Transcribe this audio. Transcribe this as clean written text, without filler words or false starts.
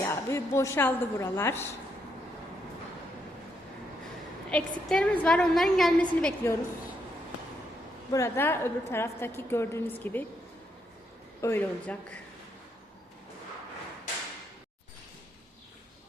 Bayağı bir boşaldı buralar. Eksiklerimiz var. Onların gelmesini bekliyoruz. Burada öbür taraftaki gördüğünüz gibi öyle olacak.